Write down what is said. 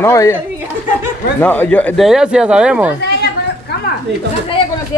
No, ella, no, yo, de ella sí ya sabemos.